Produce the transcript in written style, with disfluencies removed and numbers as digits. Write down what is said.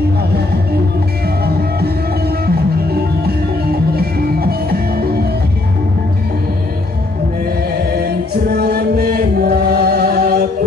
Ning jroning.